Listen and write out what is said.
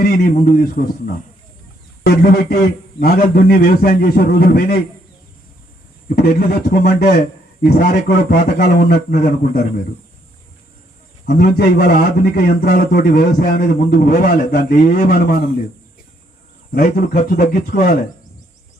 ముందుకు తీసుకొస్తున్నాం. ఎడ్లు పెట్టి నాగలు దున్ని వ్యవసాయం చేసే రోజులు పోయినాయి. ఇప్పుడు ఎడ్లు తెచ్చుకోమంటే ఈసారి ఎక్కడో పాతకాలం ఉన్నట్టున్నది అనుకుంటారు మీరు. అందునుంచే ఇవాళ ఆధునిక యంత్రాలతోటి వ్యవసాయం అనేది ముందుకు పోవాలి, దాంట్లో ఏం అనుమానం లేదు. రైతులు ఖర్చు తగ్గించుకోవాలి.